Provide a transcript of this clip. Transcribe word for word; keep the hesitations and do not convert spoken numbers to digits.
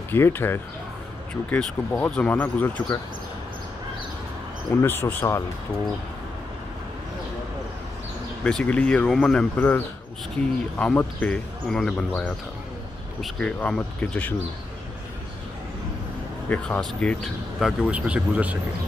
Gate है, चूँकि इसको बहुत ज़माना गुज़र चुका है, उन्नीस सौ साल, तो बेसिकली ये रोमन एम्परर उसकी आमद पे उन्होंने बनवाया था, उसके आमद के जश्न में एक ख़ास गेट, ताकि वो इसमें से गुज़र सके।